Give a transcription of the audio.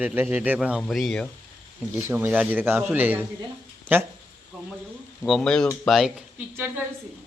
એટલે શેઠે પણ સાંભળી ગયો કે શું મેં આજે તો કામ શું લઈ લીધું? હે, ગોમમાં જવું બાઇક. પિક્ચર થયું છે.